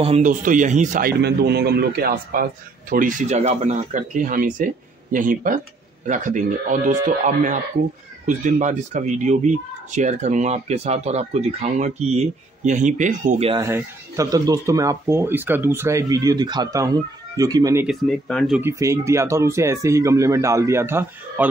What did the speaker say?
हम दोस्तों यहीं साइड में दोनों गमलों के आसपास थोड़ी सी जगह बना करके हम इसे यहीं पर रख देंगे। और दोस्तों अब मैं आपको कुछ दिन बाद इसका वीडियो भी शेयर करूंगा आपके साथ और आपको दिखाऊंगा कि ये यहीं पे हो गया है। तब तक दोस्तों मैं आपको इसका दूसरा एक वीडियो दिखाता हूं, जो कि मैंने एक स्नेक प्लांट जो कि फेंक दिया था और उसे ऐसे ही गमले में डाल दिया था और।